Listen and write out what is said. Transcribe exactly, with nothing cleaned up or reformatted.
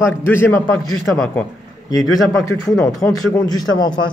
Deuxième impact juste avant, quoi. Il y a eu deux impacts de foudre en trente secondes juste avant en face.